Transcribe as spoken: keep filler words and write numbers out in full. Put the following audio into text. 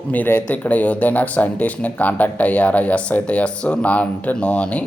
మీరైతే ఇక్కడ ఏదైనా సైంటిస్ట్ని కాంటాక్ట్ అయ్యారా? ఎస్ అయితే ఎస్, నో అంటే నో అని.